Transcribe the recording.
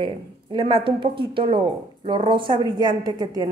Le mata un poquito lo rosa brillante que tiene.